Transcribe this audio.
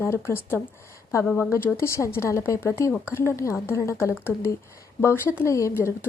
ప్రస్తుతం బాబా వంగ జ్యోతిష్య అంచనాలపై ప్రతి ఒక్కరిలోని ఆందోళన కలుగుతుంది. భవిష్యత్తులో ఏం జరుగుతుంది?